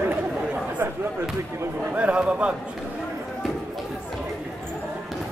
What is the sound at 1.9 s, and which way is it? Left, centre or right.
Speech, right.